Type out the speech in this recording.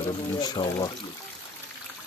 İnşallah.